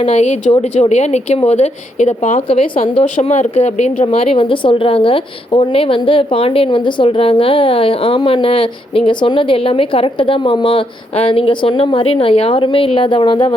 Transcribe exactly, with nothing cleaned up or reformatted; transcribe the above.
ஆகி ஜோடி ஜோடியாக நிற்கும் போது இதை பார்க்கவே சந்தோஷமாக இருக்குது அப்படின்ற மாதிரி வந்து சொல்கிறாங்க. உடனே வந்து பாண்டியன் வந்து சொல்கிறாங்க, ஆமாண்ணே, நீங்கள் சொன்னது எல்லாமே கரெக்டு தான் மாமா. நீங்கள் சொன்ன மாதிரி நான் யாருமே இல்லாதவனாக தான்.